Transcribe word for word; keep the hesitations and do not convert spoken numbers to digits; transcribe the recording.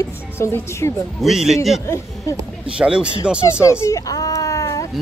Sont des tubes. Oui, les hits. J'allais aussi dans ce sens. Ah.